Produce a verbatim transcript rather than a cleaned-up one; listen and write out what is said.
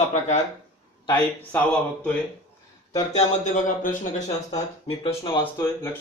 प्रकार टाईप सहावा बघतोय. तर त्यामध्ये बघा प्रश्न कसे असतात, मी प्रश्न वाचतोय, लक्ष.